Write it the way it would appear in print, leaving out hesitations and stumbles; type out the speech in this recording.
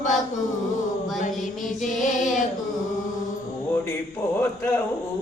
బలిమి చేయకు. ఓడిపోతావు.